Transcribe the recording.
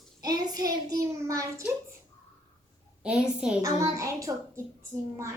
En sevdiğim market? En sevdiğim. Aman en çok gittiğim market.